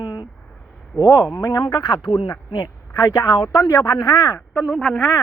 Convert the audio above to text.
โอ้ไม่งั้นมันก็ขาดทุนอ่ะเนี่ยใครจะเอาต้นเดียว1,500ต้นนู้น1,500